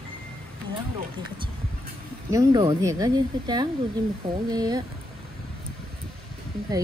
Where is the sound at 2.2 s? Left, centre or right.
Centre.